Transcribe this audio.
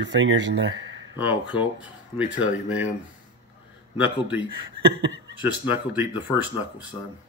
Your fingers in there. Oh, Colt, let me tell you, man. Knuckle deep. Just knuckle deep, the first knuckle, son.